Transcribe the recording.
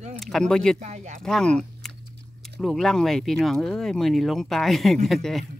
คันบ่ยึดทางลูกรังไว้พี่น้องเอ้ย มื้อนี้หลงป่าอีกแท้ๆ